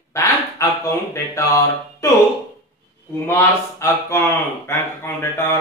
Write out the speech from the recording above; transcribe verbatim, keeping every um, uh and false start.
Bank account debtor to Kumar's account. Bank account debtor.